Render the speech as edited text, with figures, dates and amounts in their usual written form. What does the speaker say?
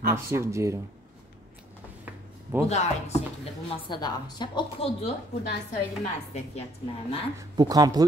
Массив дерева. Bu da aynı şekilde. Bu masa da ahşap. O kodu buradan söyleyeyim ben size fiyatını hemen. Bu komple.